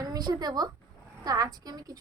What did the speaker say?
মিশে দেবো। তো আজকে আমি কিছু।